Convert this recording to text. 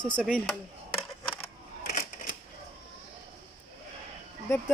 75 هللة. ده.